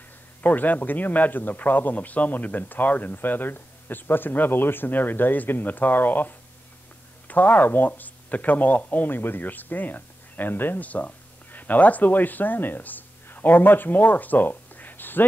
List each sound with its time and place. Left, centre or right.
0.4 s a man's voice: left